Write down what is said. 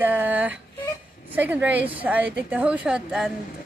The second race I take the holeshot and